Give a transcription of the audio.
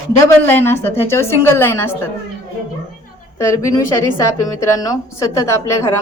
Double line असतात, ह्याच्यावर single line असतात. तर बिनविषारी साप आहे मित्रांनो, सतत आपल्या घरा.